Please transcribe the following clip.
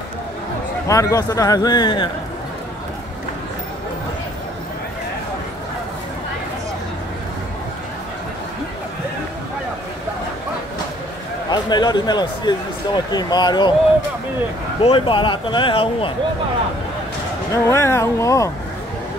Mário gosta da resenha. As melhores melancias estão aqui em Mário, ó. Boa e barata, não erra uma. Não erra uma, ó.